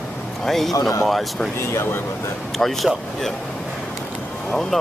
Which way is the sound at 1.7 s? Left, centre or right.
Left.